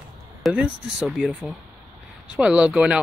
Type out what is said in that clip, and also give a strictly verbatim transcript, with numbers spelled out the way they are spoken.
This is so beautiful. That's why I love going out.